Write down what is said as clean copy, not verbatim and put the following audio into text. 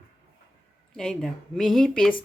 এই দেখ, মিহি পেস্ট।